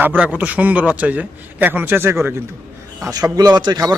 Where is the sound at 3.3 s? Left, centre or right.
Right.